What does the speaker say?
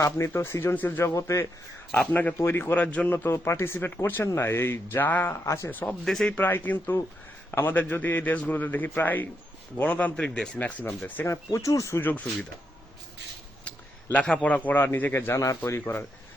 আপনি তো সৃজনশীল জগতে আপনাকে তৈরি করার জন্য তো পার্টিসিপেট করছেন না। এই যা আছে সব দেশেই প্রায়, কিন্তু আমাদের যদি এই দেশগুলোতে দেখি প্রায় গণতান্ত্রিক দেশ ম্যাক্সিমাম দেশ, সেখানে প্রচুর সুযোগ সুবিধা লেখাপড়া করার, নিজেকে জানার, তৈরি করার।